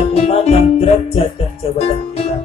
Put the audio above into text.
Memandang derajat dan jabatan kita.